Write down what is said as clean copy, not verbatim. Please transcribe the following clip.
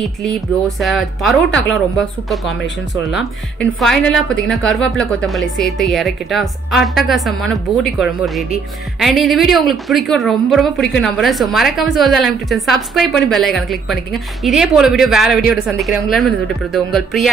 இட்லி, தோசை, பரோட்டாக்கெலாம் ரொம்ப super combination சொல்லலாம். And ஃபைனலாக பார்த்தீங்கன்னா கருவேப்பிலை கொத்தமல்லி சேர்த்து இறக்கிட்டா அட்டகாசமான போட்டி குழம்பு ரெடி. அண்ட் இந்த வீடியோ உங்களுக்கு பிடிக்கும், ரொம்ப ரொம்ப பிடிக்கும் நம்புறேன். ஸோ மறக்காம சோதா கிச்சன் சப்ஸ்கிரைப் பண்ணி bell icon click பண்ணிக்கோங்க. இதே போல வீடியோ வேற வீடியோட சந்திக்கிறேன். உங்களை விட்டுப்படுறது உங்கள் பிரியா.